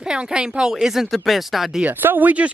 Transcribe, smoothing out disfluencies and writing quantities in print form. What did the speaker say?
pound cane pole isn't the best idea. So we just